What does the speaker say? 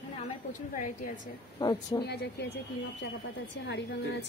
এখানে আমের প্রচুর ভ্যারাইটি আছে। আচ্ছা। মিয়াজাকি আছে, কিং অফ চাকাপাত আছে, হাড়িভাঙা আছে।